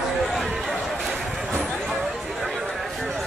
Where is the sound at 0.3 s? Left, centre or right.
Centre.